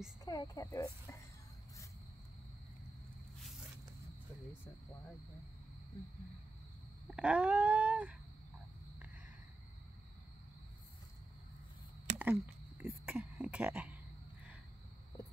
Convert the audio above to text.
Okay, I can't do it. That's a recent flag there. Mm-hmm. Okay.